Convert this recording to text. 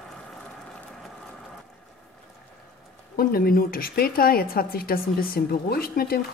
Und eine Minute später, jetzt hat sich das ein bisschen beruhigt mit dem